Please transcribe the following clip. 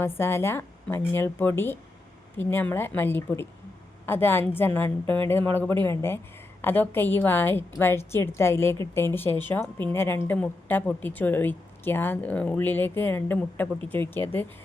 മസാല, മഞ്ഞൾപ്പൊടി, പിന്നെ നമ്മളെ മല്ലിപ്പൊടി, അത് 5 എണ്ണമാണ് കേട്ടോ വേണ്ടത്. മുളക് പൊടി വേണ്ടേ. അതൊക്കെ ഈ വഴറ്റിയെടുത്ത് അതിലേക്ക് ഇട്ടതിന് ശേഷം പിന്നെ 2 മുട്ട പൊട്ടിച്ചൊഴിക്കുക. ഉള്ളിലേക്ക് 2 മുട്ട പൊട്ടിച്ചൊഴിക്കുക. അത്.